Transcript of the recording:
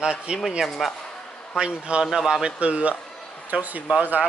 Là 95 ạ. Hoành thân là 34 ạ. Cháu xin báo giá.